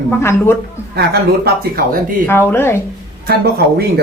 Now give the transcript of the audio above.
บางหันรุด คันรูดปั๊บสิเข่าทันที เอาเลย คันบ่เขาวิ่ง